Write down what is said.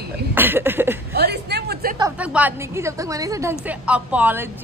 और इसने मुझसे तब तक बात नहीं की जब तक मैंने इसे ढंग से अपॉलोजी।